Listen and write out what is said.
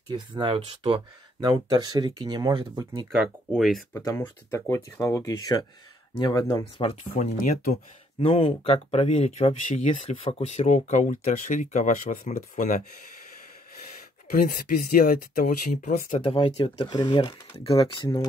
Знают, что на ультраширике не может быть никак OIS, потому что такой технологии еще ни в одном смартфоне нету. Ну, как проверить вообще, есть ли фокусировка ультраширика вашего смартфона? В принципе, сделать это очень просто. Давайте вот, например, Galaxy Note.